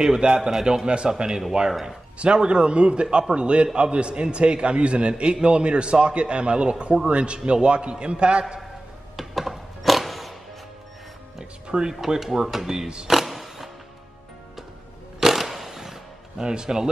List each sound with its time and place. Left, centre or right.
0.2 s a man's voice: right
1.7 s speech: centre
2.1 s a man's voice: right
9.1 s a sound: centre
11.6 s a sound: right
12.1 s speech: centre
12.8 s speech: right
13.1 s music: centre
15.1 s music: centre
16.3 s speech: right